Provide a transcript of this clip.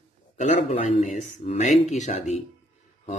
Colour blindness man की शादी।